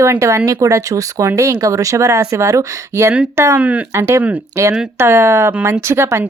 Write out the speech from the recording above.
ఇటువంటివన్నీ కూడా చూసుకోండి. ఇంకా వృషభ రాశి వారు ఎంత మంచిగా పని.